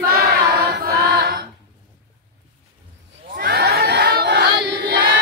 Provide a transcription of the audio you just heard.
فعفا.